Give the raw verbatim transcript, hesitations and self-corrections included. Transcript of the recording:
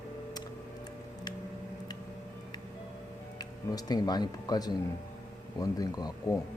로스팅이 많이 볶아진 원두인 것 같고.